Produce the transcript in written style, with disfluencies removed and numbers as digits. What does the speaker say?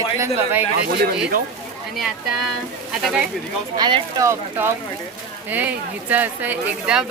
घेतलं ना बाबा एकदा. आणि आता आता काय, आता टॉप टॉप हे हिचं असं एकदा.